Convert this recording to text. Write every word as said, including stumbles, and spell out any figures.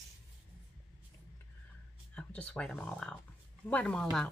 I would just white them all out. White them all out.